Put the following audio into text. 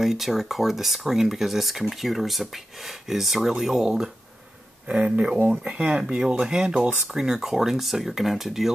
Way to record the screen because this computer is really old and it won't be able to handle screen recording, so you're gonna have to deal.